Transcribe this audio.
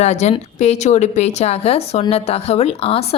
ராஜன் பேச்சோடு பேச்சாக சொன்ன தகவல்.